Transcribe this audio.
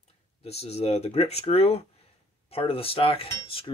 This is the grip screw, part of the stock screw.